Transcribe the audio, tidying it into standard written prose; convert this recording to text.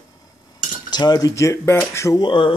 Time to get back to work.